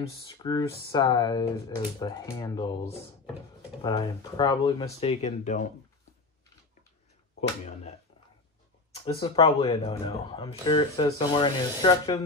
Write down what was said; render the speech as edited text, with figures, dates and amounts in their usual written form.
Screw size as the handles, but I am probably mistaken. Don't quote me on that. This is probably a no-no. I'm sure it says somewhere in the instructions.